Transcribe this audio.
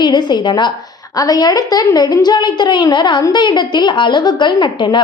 செய்தனர். அதையடுத்து நெடுஞ்சாலைத்துறையினர் அந்த இடத்தில் அளவுகள் நட்டனர்.